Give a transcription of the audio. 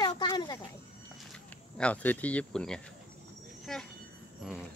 เอาก้านมาจากไหน อ้าวซื้อที่ญี่ปุ่นไง ฮะ อืม